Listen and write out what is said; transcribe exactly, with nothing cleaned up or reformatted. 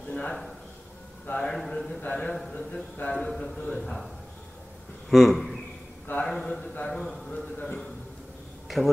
कारण वृद्ध कार्य वृद्ध कार्योपलब्ध यथा। हम्म। कारण वृद्ध कारण वृद्ध कार्य। क्या?